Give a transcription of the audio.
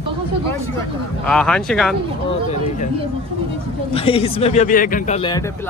हाँ, 1시간। ओ तेरी है भाई, इसमें भी अभी 1 घंटा लेट है।